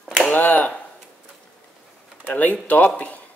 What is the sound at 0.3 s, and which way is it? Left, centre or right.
Finger snapping, left.